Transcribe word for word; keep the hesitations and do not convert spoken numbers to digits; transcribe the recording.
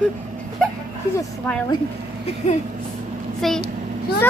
She's just smiling. See? She looks